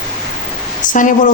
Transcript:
সাইনের পরে।